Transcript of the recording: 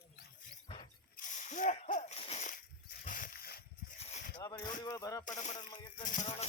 चला बरं, एवढी वेळ भरा पटापट, मग एक जण भरावं.